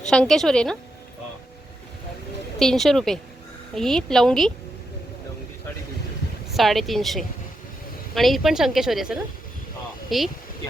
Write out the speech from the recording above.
शंकेश्वरी आहे ना? 300 रुपये. ही लवंगी? 350. आणि ही पण शंकेश्वरी असेल ना ही?